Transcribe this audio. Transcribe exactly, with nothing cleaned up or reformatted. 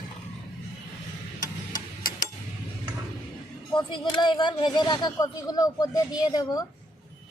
কপিগুলো এবার ভেজে রাখা কপিগুলো উপর দিয়ে দিয়ে দেবো।